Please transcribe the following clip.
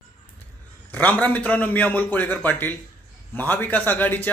राम राम मित्रांनो, मी अमोल कोळेकर पाटील. महाविकास आघाडीच्या.